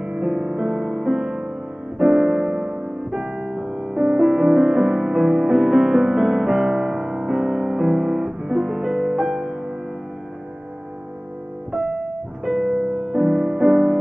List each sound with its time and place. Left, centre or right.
0.0 s music: right
0.3 s music: centre
3.5 s music: centre
12.6 s music: centre